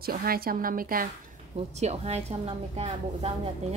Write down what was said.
1.250.000, 1.250.000 bộ dao Nhật này nhá.